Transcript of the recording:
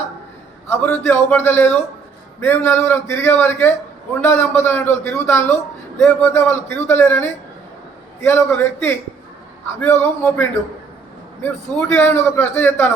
అభివృద్ధి అవపడతలేదు. మేము నలుగురం తిరిగే వరకే కొండా దంపతులు అనేటి వాళ్ళు తిరుగుతాను, లేకపోతే వాళ్ళు తిరుగుతలేరని ఇవాళ ఒక వ్యక్తి అభియోగం మోపిండు. మేము సూటిగా ఒక ప్రశ్న చేస్తాను.